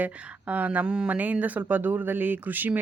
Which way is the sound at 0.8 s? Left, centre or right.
Centre.